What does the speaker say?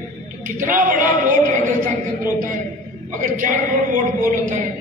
तो कितना बड़ा वोट राजस्थान के अंदर होता है। अगर 4 करोड़ वोट पोल होता है।